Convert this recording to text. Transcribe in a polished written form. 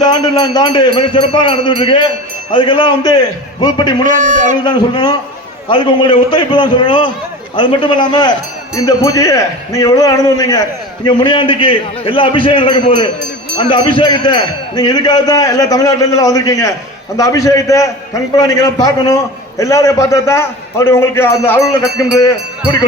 ஆண்டு இந்த ஆண்டு மிக சிறப்பாக நடந்துட்டு இருக்கு. அதுக்கெல்லாம் வந்து புதுப்பட்டி முனியாண்டி அருள் தான் சொல்லணும். அதுக்கு உங்களுடைய ஒத்துழைப்பு தான் சொல்லணும். அது மட்டும் இல்லாம இந்த பூஜையை நீங்க எவ்வளவு நடந்து வந்தீங்க. இங்க முனியாண்டிக்கு எல்லா அபிஷேகம் நடக்க போகுது. அந்த அபிஷேகத்தை நீங்க இதுக்காக தான் எல்லா தமிழ்நாட்டில இருந்து வந்திருக்கீங்க. அந்த அபிஷேகத்தை கண்டிப்பா நீங்க எல்லாம் பார்க்கணும். எல்லாரும் பார்த்தா தான் அப்படி உங்களுக்கு அந்த அருளை கற்கின்றது கூடிக்கொள்.